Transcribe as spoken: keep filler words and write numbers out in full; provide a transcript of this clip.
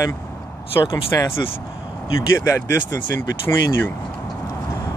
Circumstances, you get that distance in between you.